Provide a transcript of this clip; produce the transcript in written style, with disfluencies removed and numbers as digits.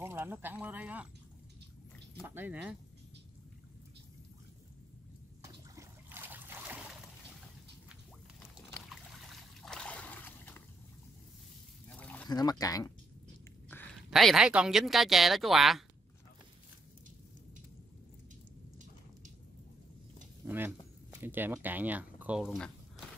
Không là nó cắn vào đây á. Mặt đây nè. Nó mắc cạn. Thấy thì thấy con dính cá chè đó chú à. Anh em, cái chè mắc cạn nha, khô luôn nè.